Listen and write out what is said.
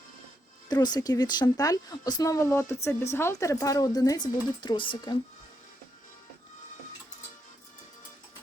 Трусики від Шанталь. Основа лоту — це бюстгальтери, пару одиниць будуть трусики.